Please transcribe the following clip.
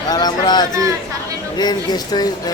আর আমরা আছি rain guest.